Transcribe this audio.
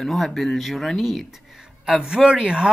بنوها بالجرانيت. A very.